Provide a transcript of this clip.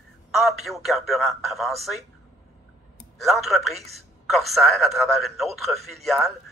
En biocarburant avancé, l'entreprise Corsair, à travers une autre filiale,